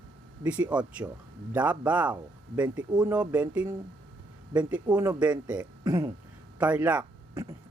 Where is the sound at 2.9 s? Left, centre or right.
Centre.